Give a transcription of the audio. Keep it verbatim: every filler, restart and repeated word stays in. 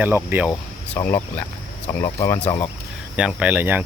ล็อกเดียวสองล็อกแหละสองล็อกประมาณสองล็อกย่างไปเลยย่าง.